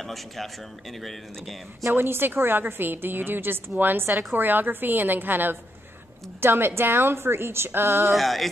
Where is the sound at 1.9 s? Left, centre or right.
Right.